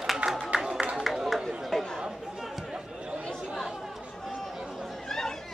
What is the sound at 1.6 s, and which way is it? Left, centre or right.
Chatter, centre.